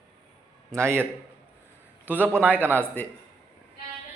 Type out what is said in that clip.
नाही येत. तुझं पण आहे का ना आज ते?